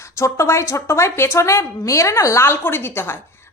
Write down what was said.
ছোট্ট ভাই ছোট্ট ভাই পেছনে মেরে না লাল করে দিতে হয়।